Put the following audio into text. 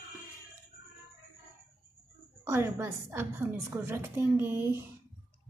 और बस अब हम इसको रख देंगे।